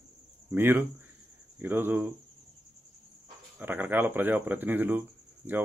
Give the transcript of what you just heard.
మీరు ఈరోజు రకరకాల ప్రజాప్రతినిధులుగా.